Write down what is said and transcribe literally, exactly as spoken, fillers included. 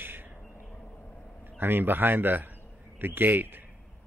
I mean, behind the, the gate.